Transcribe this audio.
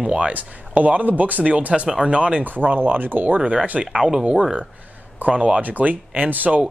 Wise. A lot of the books of the Old Testament are not in chronological order. They're actually out of order chronologically. And so